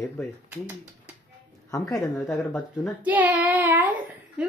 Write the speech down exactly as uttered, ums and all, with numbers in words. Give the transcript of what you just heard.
भाई हम खाई देना अगर बात तू ना।